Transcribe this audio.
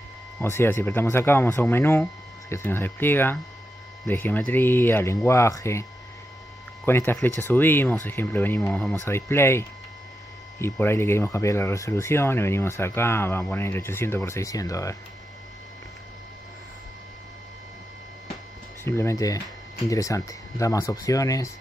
O sea, si apretamos acá vamos a un menú que se nos despliega de geometría, lenguaje. Con esta flecha subimos, ejemplo, venimos, vamos a display y por ahí le queremos cambiar la resolución y venimos acá, vamos a poner 800 por 600, a ver. Simplemente interesante, da más opciones.